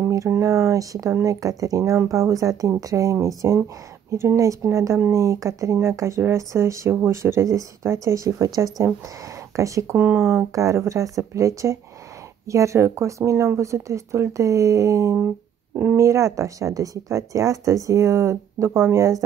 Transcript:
Miruna și doamna Caterina în pauza dintre emisiuni. Miruna îi spunea doamnei Caterina că aș vrea să-și ușureze situația și făcea semn ca și cum că ar vrea să plece, iar Cosmin l-am văzut destul de mirat așa de situație. Astăzi, după amiază,